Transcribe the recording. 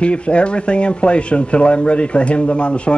Keeps everything in place until I'm ready to hem them on the sewing.